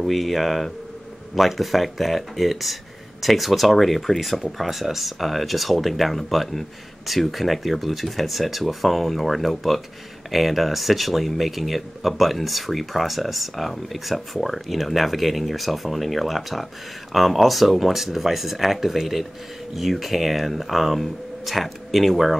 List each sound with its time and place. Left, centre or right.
0.0 s speech: centre